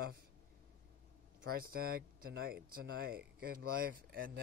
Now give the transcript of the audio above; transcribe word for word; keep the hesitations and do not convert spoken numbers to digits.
Price Tag, Tonight, Tonight, Good Life, and